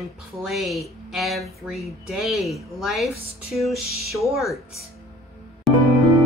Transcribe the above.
Play every day. Life's too short.